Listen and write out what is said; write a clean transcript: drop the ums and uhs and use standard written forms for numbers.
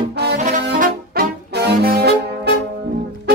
(no speech)